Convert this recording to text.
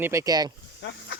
นี่ไปแกง